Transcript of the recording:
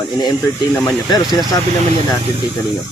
Ini-entertain naman niya. Pero sinasabi naman niya lahat yun kay Kalingap.